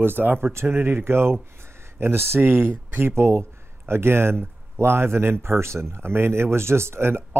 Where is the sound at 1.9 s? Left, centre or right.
Right.